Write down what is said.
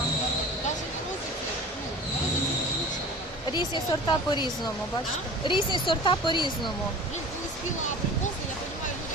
Даже на розниці, ну, на розниці лучше. Різні сорта по-різному, бачите? Різні сорта по-різному. Ну, коли спіла абрикоса, я розумію, люди.